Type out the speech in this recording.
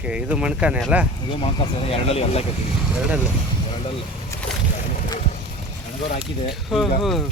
Okay, ಇದು ಮಣ್ಕಾನೆ ಅಲ್ಲ? ಇದು ಮೊಣಕಾಲು ಸರ್, ಎರಡಲ್ಲಿ ಎಲ್ಲ ಹಾಕಿದ್ದೀವಿ. ಎರಡಲ್ಲ. ಎರಡಲ್ಲಿ ನನಗೋರು ಹಾಕಿದೆ.